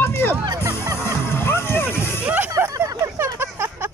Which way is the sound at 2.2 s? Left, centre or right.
Right.